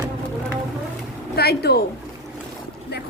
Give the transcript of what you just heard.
তাই তো দেখো।